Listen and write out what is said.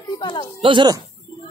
ल छोरो।